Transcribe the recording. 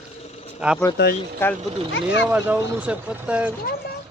આપણે તો હજી કાલ બધું લેવા જવાનું છે પતંગ.